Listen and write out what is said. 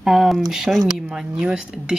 I'm showing you my newest addition.